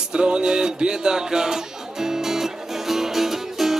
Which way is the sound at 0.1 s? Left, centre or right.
Right.